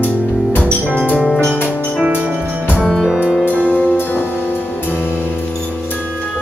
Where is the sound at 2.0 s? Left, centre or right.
Centre.